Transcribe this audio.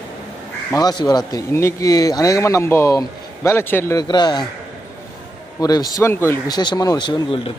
மகா சிவராத்திரி இன்றைக்கி அநேகமாக நம்ம வேளச்சேரியில் இருக்கிற ஒரு சிவன் கோயில், விசேஷமான ஒரு சிவன் கோயில் இருக்குது.